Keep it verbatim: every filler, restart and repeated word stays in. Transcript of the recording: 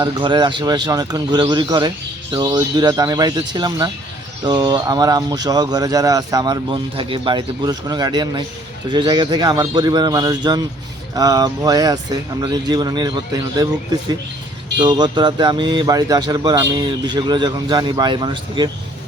ঘরের আশেপাশে অনেকক্ষণ ঘোরাঘুরি করে। তো ওই দুই রাত আমি বাড়িতে ছিলাম না। তো আমার আম্মু সহ ঘরে যারা আছে, আমার বোন থাকে বাড়িতে, পুরুষ কোনো গার্ডিয়ান নাই। তো সেই জায়গা থেকে আমার পরিবারের মানুষজন আহ, ভয়ে আছে, আমরা জীবনের নিরাপত্তাহীনতায় ভুগতেছি। তো গত রাতে আমি বাড়িতে আসার পর আমি বিষয়গুলো যখন জানি বাড়ির মানুষ থেকে।